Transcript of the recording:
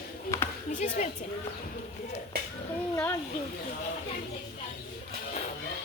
নিঃশ্বাস ফেলছে। Not.